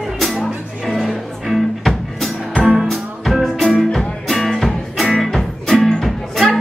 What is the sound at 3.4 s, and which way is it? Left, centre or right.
Music, centre.